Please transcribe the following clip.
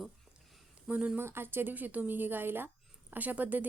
म्हणून मग आजच्या दिवशी तुम्ही ही गायीला अशा पद्धतीने.